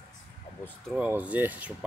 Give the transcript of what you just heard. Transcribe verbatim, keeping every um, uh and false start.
Обустроил здесь, чтобы.